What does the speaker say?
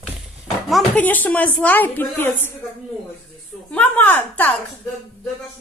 Мама, конечно, моя злая, пипец. Так много здесь, Софья. Мама, так. Да.